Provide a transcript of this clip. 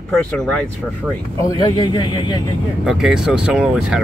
Person rides for free. Oh, yeah. Okay, so someone always had